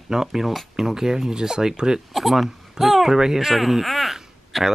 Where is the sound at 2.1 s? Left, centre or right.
Centre.